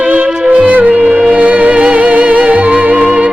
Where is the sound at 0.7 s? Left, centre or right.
Right.